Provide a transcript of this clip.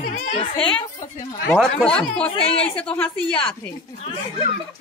खुश हैं? बहुत खुश हैं। बहुत खुश हैं, ऐसे तो हंसी आत है।